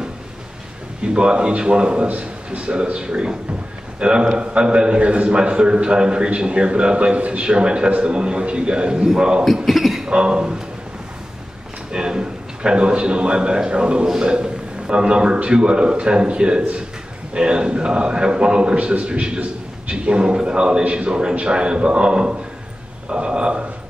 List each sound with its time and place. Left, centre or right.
1.0 s a man's voice: right
9.7 s beatboxing: centre
10.0 s a man's voice: right
11.9 s a man's voice: centre
14.0 s a man's voice: centre
14.3 s a man's voice: right